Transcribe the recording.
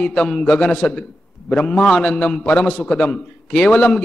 ગગન સદ બ્રહ્માનંદમ પરમસુખદમ કેવલમ.